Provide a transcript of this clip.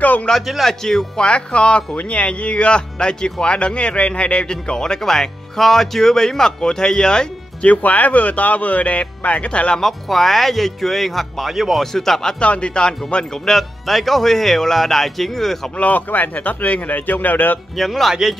Cùng đó chính là chìa khóa kho của nhà Yeager. Đây chìa khóa đấng Eren hay đeo trên cổ đây các bạn. Kho chứa bí mật của thế giới. Chìa khóa vừa to vừa đẹp, bạn có thể làm móc khóa, dây chuyền hoặc bỏ vô bộ sưu tập Attack on Titan của mình cũng được. Đây có huy hiệu là đại chiến người khổng lồ, các bạn thể tách riêng hay để chung đều được. Những loại dây